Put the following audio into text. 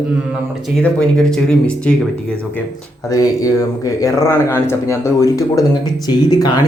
നമ്മൾ ചെയ്തപ്പോൾ എനിക്കൊരു ചെറിയ മിസ്റ്റേക്ക് പറ്റി കേസ്. ഓക്കെ, അത് നമുക്ക് എററാണ് കാണിച്ചത്. അപ്പോൾ ഞാൻ അത് ഒരിക്കൽ കൂടെ നിങ്ങൾക്ക് ചെയ്ത് കാണിച്ചു.